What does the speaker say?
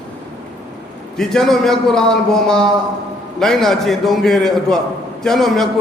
ဒီကျမ်းတော်မြတ်ကုရ်အာန်ပေါ်မှာ လိုက်နာကျင့်သုံးခဲ့တဲ့အတွက် ကျမ်းတော်မြတ်ကု